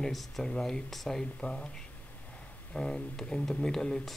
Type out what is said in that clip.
It's the right sidebar, and in the middle it's